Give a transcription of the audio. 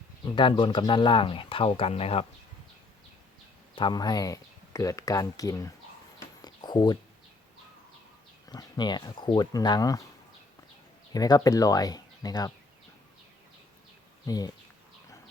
ด้านบนกับด้านล่างเนี่ยเท่ากันนะครับ ทำให้เกิดการกิน ขูด เนี่ยขูดหนัง เห็นไหมครับเป็นรอยนะครับ นี่